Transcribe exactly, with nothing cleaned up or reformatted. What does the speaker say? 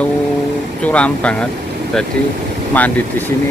Curam banget, jadi mandi di sini.